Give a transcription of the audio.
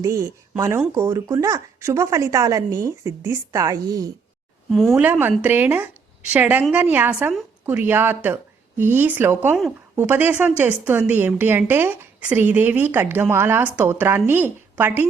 మనం కోరుకున్న శుభ ఫలితాలన్నీ సిద్ధిస్తాయి. మూలమంత్రేణ షడంగన్యాసం కుర్యాత్. ఈ శ్లోకం ఉపదేశం చేస్తుంది ఏమిటి అంటే శ్రీదేవి ఖడ్గమాల స్తోత్రాన్ని.